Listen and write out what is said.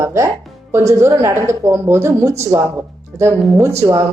கொஞ்ச தூரம் நடந்து போகும்போது மூச்சு வாங்கும். அதான் மூச்சு வாங்கும்.